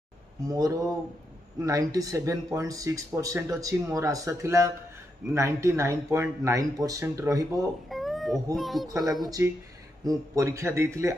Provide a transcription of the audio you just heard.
ମୋର 97.6% ଅଛି। ମୋର ଆଶା ଥିଲା 99.9% ରହିବ। ବହୁତ ଦୁଃଖ ଲାଗୁଛି। ମୁଁ ପରୀକ୍ଷା ଦେଇଥିଲି।